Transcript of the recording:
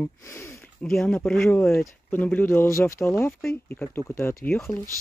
Где она проживает, понаблюдала за автолавкой, и как только ты отъехала,